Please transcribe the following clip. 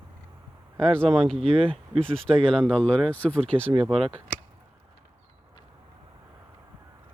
Her zamanki gibi üst üste gelen dalları sıfır kesim yaparak.